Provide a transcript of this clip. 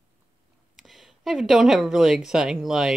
I don't have a really exciting life.